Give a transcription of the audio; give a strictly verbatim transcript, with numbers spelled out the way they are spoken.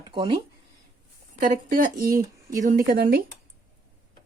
పట్టుకొని కరెక్ట్గా ఈ ఇది ఉంది కదండి.